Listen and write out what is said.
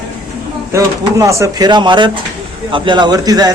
तर पूर्ण असं फेरा मारत आपल्याला वरती जायचं.